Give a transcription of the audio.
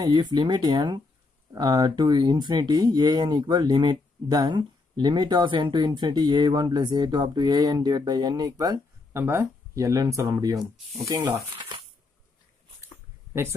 If limit n to infinity an equal limit, then limit of n to infinity a1 plus a2 up to an divided by n equal நம்ம L ன்னு சொல்ல முடியும். ஓகேங்களா? Next.